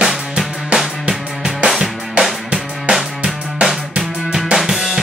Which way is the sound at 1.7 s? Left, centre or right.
Centre.